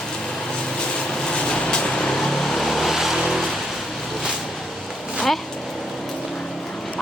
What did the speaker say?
Eh.